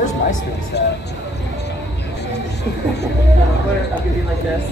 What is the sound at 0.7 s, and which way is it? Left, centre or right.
Speech, left.